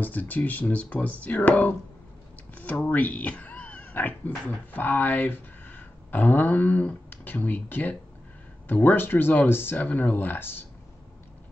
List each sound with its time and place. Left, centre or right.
0.0 s speech: left
2.5 s a sound: left
4.7 s speech: left